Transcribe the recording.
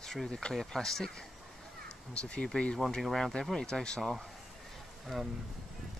Through the clear plastic. There's a few bees wandering around there, very docile.